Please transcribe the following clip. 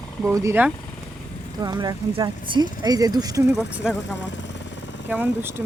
বৌদিরা। তো আমরা এখন যাচ্ছি। এই যে দুষ্টুমি করছে, দেখো কেমন কেমন দুষ্টুমি।